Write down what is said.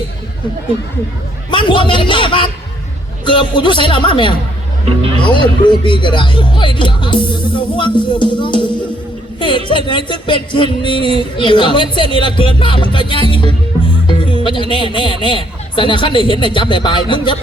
มันบ่แม่นแม่บาดเกือบกูอยู่ไสล่ะมาแม่ เอาลุงพี่ก็ได้ โอ้ยเดี๋ยว เขาห่วงเกือบกูน้อง เหตุไฉนจึงเป็นเช่นนี้ ก็เป็นเส้นนี้ละเกิดมามันก็ใหญ่มันจะแน่แน่แน่สนะขั้นได้เห็นได้จับได้บาย มึงอย่า